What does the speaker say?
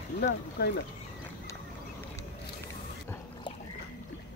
ഇല്ല, ഹുക്കായില്ല.